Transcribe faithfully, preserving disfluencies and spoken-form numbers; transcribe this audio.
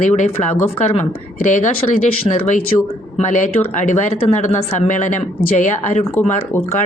യുടെ flag off കർമ്മം രേഖ ശ്രീജേഷ് നിർവഹിച്ചു. മലയാറ്റൂർ അടിവാരത്ത് നടന്ന സമ്മേളനം ജയ അരുൺകുമാർ ഉദ്ഘാടനം.